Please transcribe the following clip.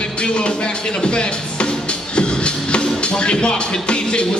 Duo back in effect. Funky Mark and DJ.